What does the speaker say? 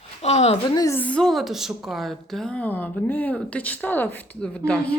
А, вони золото шукають, да. Вони. Ти читала в дахі?